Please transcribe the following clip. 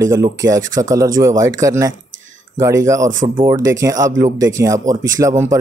का लुक क्या है, इसका कलर जो है वाइट करना है गाड़ी का। और फुटबोर्ड देखें, अब लुक देखें आप, और पिछला बम्पर।